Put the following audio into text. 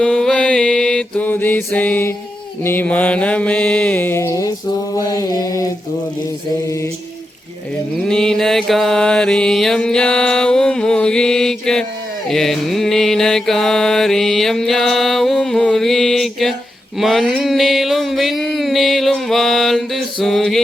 இயேசுவை துதிசெய், நீ மனமே இயேசுவை துதிசெய். எண்ணின காரியம் யாவும் முகிக்க, எண்ணின காரியம் யாவும் முகிக்க, மண்ணிலும் விண்ணிலும் வாழ்ந்து சுகி.